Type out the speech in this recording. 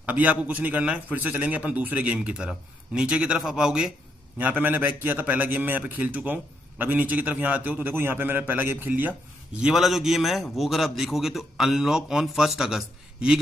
अभी आपको कुछ नहीं करना है, फिर से चलेंगे अपन दूसरे गेम की तरफ। नीचे की तरफ आप आओगे, यहाँ पे मैंने बैक किया था, पहला गेम मैं यहाँ पे खेल चुका हूँ। अभी नीचे की तरफ यहाँ आते हो तो देखो यहाँ पे मैंने पहला गेम खेल लिया। ये वाला जो गेम है वो अगर आप देखोगे तो अनलॉक ऑन 1 अगस्त, ये।